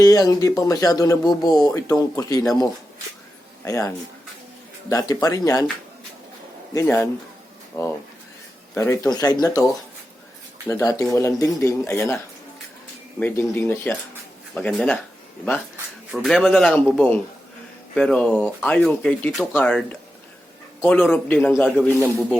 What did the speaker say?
Ang di pa masyado nabubuo itong kusina mo. Ayan. Dati pa rin yan. Ganyan. Oh. Pero itong side na to, na dating walang dingding, ayan na. May dingding na siya. Maganda na. Diba? Problema na lang ang bubong. Pero ayon kay Tito Card, color of din ang gagawin ng bubong.